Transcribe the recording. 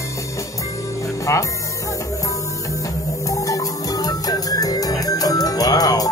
Huh? Wow.